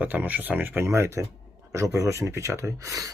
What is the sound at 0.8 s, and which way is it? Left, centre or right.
Speech, right.